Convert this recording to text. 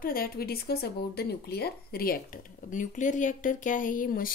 After that we discuss about the nuclear reactor. अब nuclear reactor क्या है? ये